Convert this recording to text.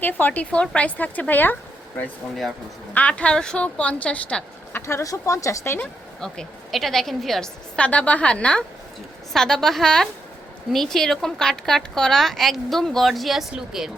44 price থাকছে ভাইয়া? Price only 1850। 1850 টাকা, 1850, তাই না? ওকে, এটা দেখেন ভিউয়ার্স, সাদাবাহার না? জি। সাদাবাহার, নিচে এরকম কাট কাট করা, একদম গর্জিয়াস লুকের।